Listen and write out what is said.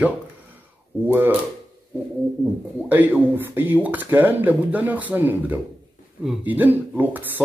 وفي اي وقت كان لابد ان خصنا نبداو. إذا الوقت.